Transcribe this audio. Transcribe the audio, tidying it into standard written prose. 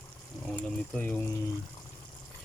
Ang ulam nito yung